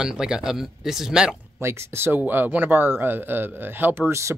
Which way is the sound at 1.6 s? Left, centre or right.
Right.